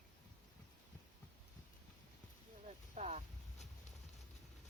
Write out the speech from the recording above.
Ela tá.